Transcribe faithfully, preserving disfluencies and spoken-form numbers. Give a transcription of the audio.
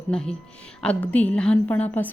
नाही. अगदी लहानपणापासून.